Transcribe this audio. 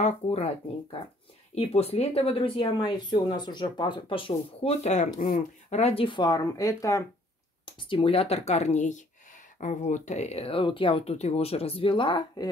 Аккуратненько. И после этого, друзья мои, все, у нас уже пошел в ход Радифарм. Это стимулятор корней. Вот, вот я вот тут его уже развела.